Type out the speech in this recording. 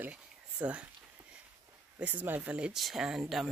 So this is my village, and